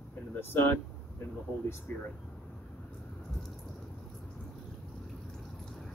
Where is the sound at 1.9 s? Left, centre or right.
Left.